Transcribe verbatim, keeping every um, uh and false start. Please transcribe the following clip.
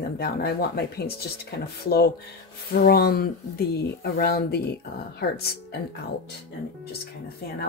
Them down. I want my paints just to kind of flow from the around the uh, hearts and out and just kind of fan out.